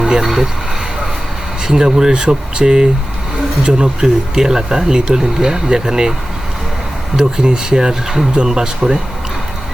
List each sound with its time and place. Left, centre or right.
0.0 s speech: centre
1.6 s speech: centre
7.2 s speech: centre